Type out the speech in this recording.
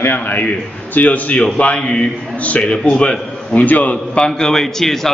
量来源。这就是有关于水的部分，我们就帮各位介绍。